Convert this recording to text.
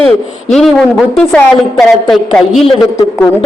இனி உன் புத்திசாலித்தனத்தை கையில் எடுத்துக்கொண்டு.